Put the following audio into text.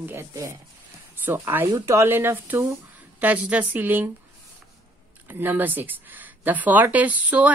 कहते हैं। So are you tall enough to touch the ceiling? Number 6, the fort is so